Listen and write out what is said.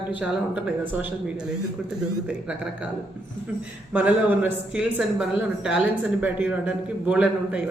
చాలా ఉంటున్నాయి కదా సోషల్ మీడియాలో, ఎదుర్కొంటే దొరుకుతాయి రకరకాలు. మనలో ఉన్న స్కిల్స్ అని, మనలో ఉన్న టాలెంట్స్ అని బయటికి రావడానికి బోల్డన్ని ఉంటాయి.